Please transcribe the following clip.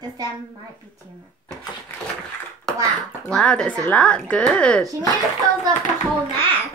Because that might be too much. Wow. Wow, that's a lot. Good. She nearly fills up the whole nest.